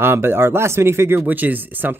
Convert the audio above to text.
But our last minifigure, which is something